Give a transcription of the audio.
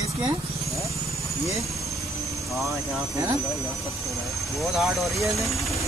इसके हैं ये? हाँ, यहाँ है ना? यहाँ सब है। बहुत हार्ड हो रही है।